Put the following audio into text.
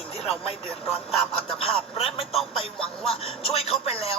ที่เราไม่เดือดร้อนตามอัตภาพ และไม่ต้องไปหวังว่าช่วยเขาไปแล้ว